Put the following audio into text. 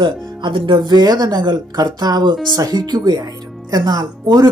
അതിന്റെ വേദനകൾ കർത്താവ് സഹിക്കുകയായിരുന്നു. എന്നാൽ ഒരു